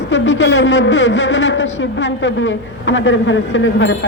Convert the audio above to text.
বিকেলের মধ্যে যে কোনো একটা সিদ্ধান্ত দিয়ে আমাদের ঘরের ছেলে ঘরে।